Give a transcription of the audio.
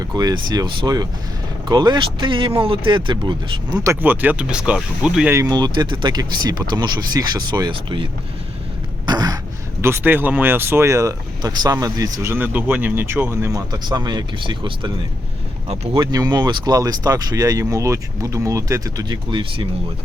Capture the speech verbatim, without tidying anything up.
Коли я сіяв сою, коли ж ти її молотити будеш? Ну так от, я тобі скажу, буду я її молотити так, як всі, тому що всіх ще соя стоїть. Достигла моя соя, так само, дивіться, вже не догонів нічого нема, так само, як і всіх остальних. А погодні умови склались так, що я її молоч, буду молотити тоді, коли і всі молотять.